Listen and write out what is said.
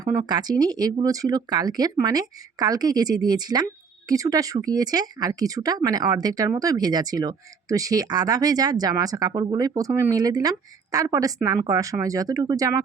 এখনও কাচিনি, এগুলো ছিল কালকের, মানে কালকে কেচে দিয়েছিলাম। কিছুটা শুকিয়েছে আর কিছুটা মানে অর্ধেকটার মতো ভেজা ছিল। তো সেই আধা ভেজা জামা কাপড়গুলোই প্রথমে মেলে দিলাম। তারপরে স্নান করার সময় যতটুকু জামা।